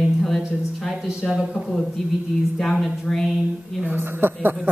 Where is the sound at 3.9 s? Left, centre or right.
Right.